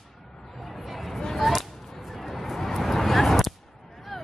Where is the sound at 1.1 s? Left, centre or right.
Centre.